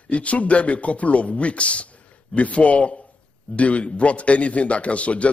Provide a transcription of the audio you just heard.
It took them a couple of weeks before they brought anything that can suggest.